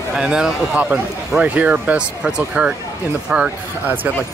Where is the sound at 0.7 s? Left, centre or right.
Right.